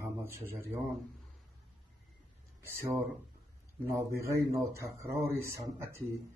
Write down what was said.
Муҳаммад Шаҷариён бисёр нобиғаи нотакрори санъати.